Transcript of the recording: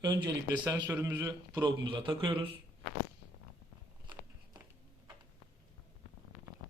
Öncelikle sensörümüzü probumuza takıyoruz.